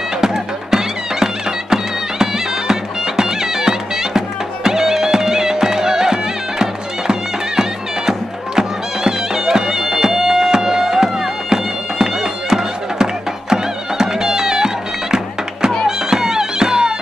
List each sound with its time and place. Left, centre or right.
0.2 s music: centre
8.1 s bagpipes: centre
16.1 s music: centre